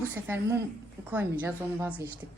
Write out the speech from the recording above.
Bu sefer mum koymayacağız, onu vazgeçtik.